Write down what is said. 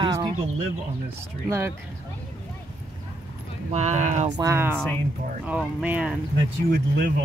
These people live on this street. Look. Wow, That's the insane part. Oh, man. That you would live